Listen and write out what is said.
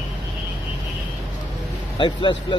Ay, flash, flash.